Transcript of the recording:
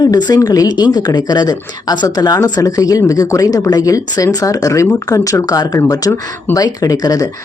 டிசைன்களில் இங்கு கிடைக்கிறது. அசத்தலான சலுகையில் மிக குறைந்த விலையில் sensor, remote control கார்கள் மற்றும் பைக் கிடைக்கிறது.